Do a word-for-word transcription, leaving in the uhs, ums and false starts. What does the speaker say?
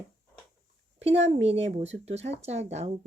피난민의 모습도 살짝 나오고.